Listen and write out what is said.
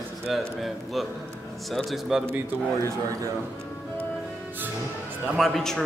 Guys, man, look, Celtics about to beat the Warriors right now. That might be true.